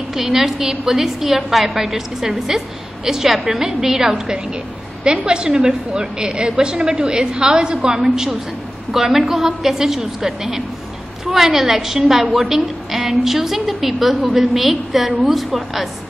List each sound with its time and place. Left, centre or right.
0.1 s a woman's voice: centre